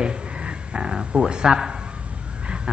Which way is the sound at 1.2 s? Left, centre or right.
Centre.